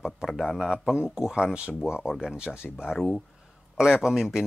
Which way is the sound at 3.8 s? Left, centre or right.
Centre.